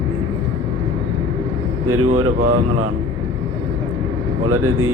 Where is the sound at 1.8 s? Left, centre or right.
Right.